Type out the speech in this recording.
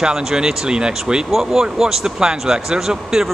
Challenger in Italy next week. What's the plans with that? Because there's a bit of a